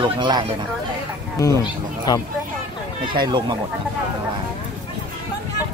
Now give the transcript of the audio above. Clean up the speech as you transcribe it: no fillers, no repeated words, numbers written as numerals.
ลงข้างล่างด้วยนะ อืมครับ ไม่ใช่ลงมาหมดนะลงข้างล่าง